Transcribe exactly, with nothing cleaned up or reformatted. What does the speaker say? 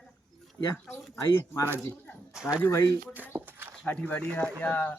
या, आइए महाराज जी. राजू भाई काठीवाड़ी या, या.